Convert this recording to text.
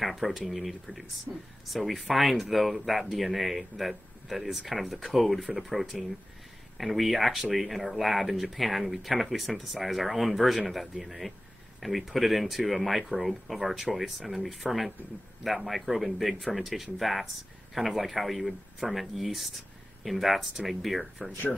Kind of protein you need to produce. So we find that DNA that is kind of the code for the protein, and we actually, in our lab in Japan, we chemically synthesize our own version of that DNA, and we put it into a microbe of our choice, and then we ferment that microbe in big fermentation vats, kind of like how you would ferment yeast in vats to make beer, for example.